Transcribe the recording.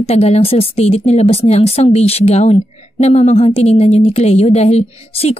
Tagal ang sales lady at nilabas niya ang isang beige gown. Namamanghang tiningnan niya ni Cleo dahil si